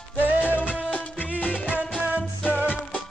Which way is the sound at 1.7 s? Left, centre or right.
Right.